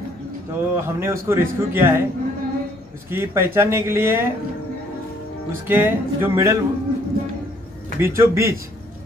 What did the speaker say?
तो हमने उसको रेस्क्यू किया है। उसकी पहचानने के लिए उसके जो मिडल बीचों बीच।